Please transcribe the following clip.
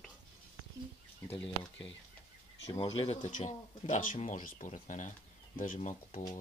Дали е окей? Ще може ли да тече? Да, ще може според мен. Даже малко по.